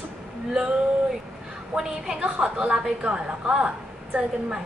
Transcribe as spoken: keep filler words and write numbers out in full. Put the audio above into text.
เลย วันนี้เพนก็ขอตัวลาไปก่อนแล้วก็เจอกันใหม่